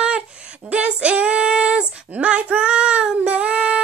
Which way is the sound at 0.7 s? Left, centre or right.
Right.